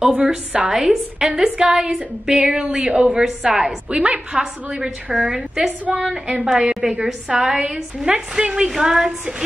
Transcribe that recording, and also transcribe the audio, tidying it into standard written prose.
oversized, and this guy is barely oversized. We might possibly return this one and buy a bigger size. Next thing we got